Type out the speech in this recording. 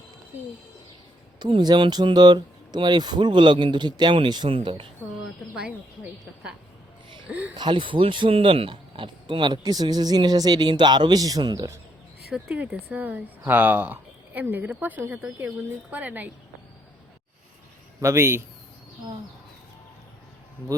তুমি যেমন সুন্দর, তোমার এই ফুলগুলো কিন্তু ঠিক তেমনই সুন্দর। ও তোর ভাই হোক এই কথা। খালি ফুল সুন্দর না, আর তোমার কিছু কিছু জিনিস আছে এটি কিন্তু আরো বেশি সুন্দর। সত্যি কইতেছস? হ্যাঁ। এমনি করে প্রশংসা তো কেউ কোনদিন করে নাই। ভাবি।